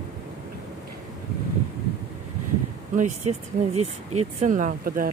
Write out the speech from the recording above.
Ну, естественно, здесь и цена подороже.